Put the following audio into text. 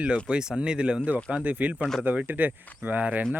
போய் சந்நிதியில் வந்து உக்காந்து ஃபீல் பண்ணுறதை விட்டுட்டு வேறு என்ன.